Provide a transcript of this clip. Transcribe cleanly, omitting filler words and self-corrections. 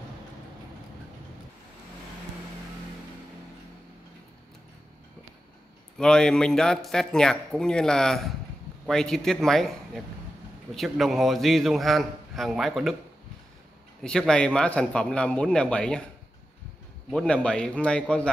Rồi mình đã test nhạc cũng như là quay chi tiết máy của chiếc đồng hồ Ji Jung Han, hàng máy của Đức. Thì chiếc này mã sản phẩm là 407 nhé. 407 hôm nay có giá.